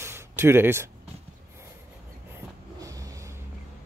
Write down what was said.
2 days.